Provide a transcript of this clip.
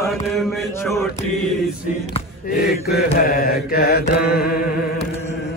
में छोटी सी एक है कैदन।